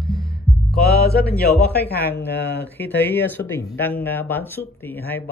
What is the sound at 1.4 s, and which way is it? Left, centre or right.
Speech, left.